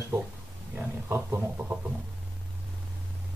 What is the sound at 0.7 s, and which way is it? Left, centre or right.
Speech, right.